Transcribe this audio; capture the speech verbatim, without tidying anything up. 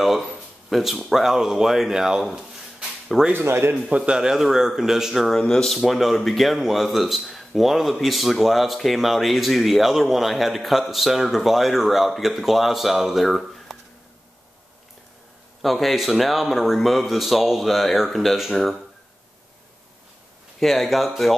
It's out of the way now. The reason I didn't put that other air conditioner in this window to begin with is one of the pieces of glass came out easy. The other one I had to cut the center divider out to get the glass out of there. Okay, so now I'm gonna remove this old uh, air conditioner. Okay, I got the